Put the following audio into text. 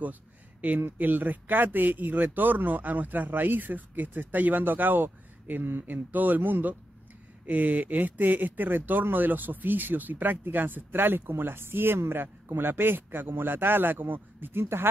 En el rescate y retorno a nuestras raíces que se está llevando a cabo en todo el mundo, en este retorno de los oficios y prácticas ancestrales como la siembra, como la pesca, como la tala, como distintas